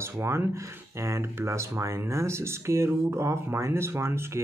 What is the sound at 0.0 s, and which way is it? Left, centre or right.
Speech, right.